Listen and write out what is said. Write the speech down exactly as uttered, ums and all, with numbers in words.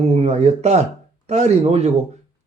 공주와 이 딸, 딸이 놀리고.